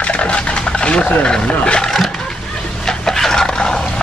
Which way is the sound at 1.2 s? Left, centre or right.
Left.